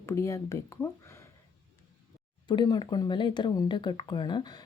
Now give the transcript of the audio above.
ಪುಡಿಯಾಗಬೇಕು. ಪುಡಿ ಮಾಡ್ಕೊಂಡ್ಮೇಲೆ ಈ ಥರ ಉಂಡೆ ಕಟ್ಕೊಳ್ಳೋಣ.